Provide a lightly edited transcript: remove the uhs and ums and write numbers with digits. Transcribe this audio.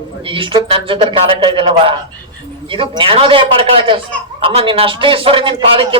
ಈಗ ಇಷ್ಟೊತ್ತು ನನ್ನ ಜೊತೆ ಕಾಲ ಕಳೆದಿಲ್ಲವಾ, ಇದು ಜ್ಞಾನೋದಯ ಪಡ್ಕೊಳಕ ಅಮ್ಮ ನಿನ್ನ ಅಷ್ಟೇ ಈಶ್ವರ ನಿನ್ ಪಾಲಿಕೆ.